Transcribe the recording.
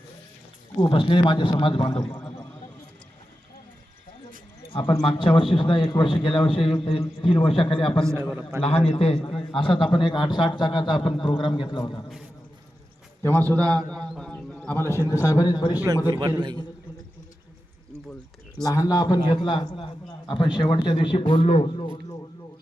व बसलेले माझे समाज बांधव, आपण मागच्या वर्षी सुद्धा, एक वर्ष गेल्या वर्षी, 3 वर्षाखाली आपण लहान येथे असाच आपण एक 8-60 चाकाचा आपण प्रोग्राम घेतला होता. तेव्हा सुद्धा आम्हाला शिंदे साहेबांनीच बरीचशी मदत केली. लहानला आपण घेतला, आपण शेवटच्या दिवशी बोललो.